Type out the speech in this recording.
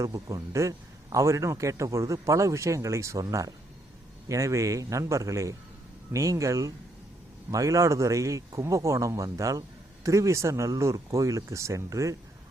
தொடர்பு கொண்டு அவரிடம் கேட்டபொழுது பல விஷயங்களை சொன்னார். எனவே நண்பர்களே, நீங்கள் மயிலாடுதுறையில் கும்பகோணம் வந்தால் திருவிசநல்லூர் கோயிலுக்கு சென்று